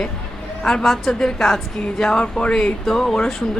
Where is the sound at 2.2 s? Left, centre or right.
Left.